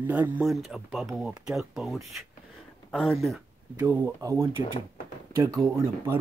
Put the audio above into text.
9 months a bubble of jackboats and though I wanted to go on a.